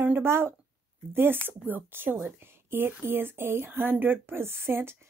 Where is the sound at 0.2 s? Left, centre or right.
Right.